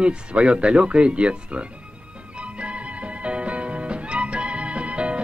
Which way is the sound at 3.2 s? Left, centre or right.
Right.